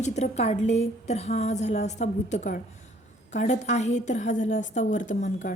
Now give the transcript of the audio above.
चित्र काढले तर हा झाला असता भूतकाळ, काढत आहे तर हा झाला असता वर्तमानकाळ.